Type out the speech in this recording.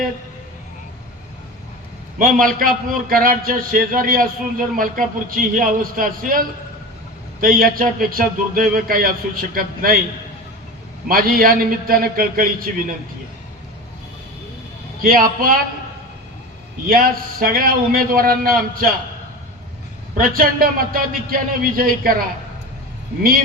मग मलकापूर कराडच्या शेजारी असून जर मलकापूरची ही अवस्था असेल तर याच्यापेक्षा दुर्दैव काही असू शकत नाही. माझी या निमित्तानं कळकळीची विनंती आहे की आपण या सगळ्या उमेदवारांना आमच्या प्रचंड मताधिक्याने विजयी करा. मी.